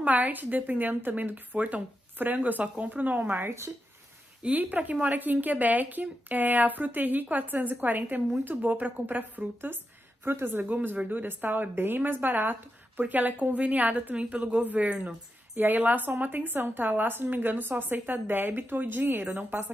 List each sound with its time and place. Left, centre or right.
0.0 s a woman's voice: right
4.4 s a woman's voice: right
10.2 s a woman's voice: right
10.6 s a woman's voice: right
15.5 s a woman's voice: right